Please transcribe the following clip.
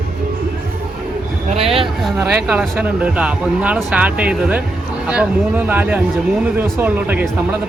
നിറയെ നിറയെ കളക്ഷൻ ഉണ്ട് കേട്ടോ. അപ്പോൾ ഇന്നാണ് സ്റ്റാർട്ട് ചെയ്തത്. അപ്പോൾ 3, 4, 5, 3 ദിവസം ഉള്ളൂ കേട്ടോ കേസ്. നമ്മളത്.